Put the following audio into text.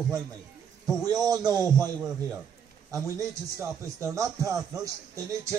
Overwhelming. But we all know why we're here. And we need to stop this. They're not partners. They need to.